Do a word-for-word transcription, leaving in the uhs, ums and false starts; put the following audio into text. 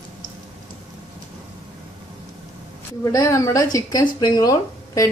ഇവിടെ നമ്മുടെ chicken spring roll.